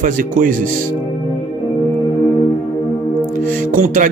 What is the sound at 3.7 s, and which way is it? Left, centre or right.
Music, right.